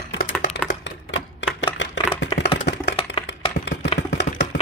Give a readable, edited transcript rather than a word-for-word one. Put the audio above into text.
(no speech)